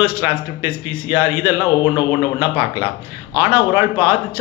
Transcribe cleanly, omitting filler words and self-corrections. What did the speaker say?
Transcriptase PCR, இதெல்லாம் ஒவ்வொன்று ஒன்று ஒன்றா பார்க்கலாம். ஆனால் ஒரு ஆள் பாதிச்சு.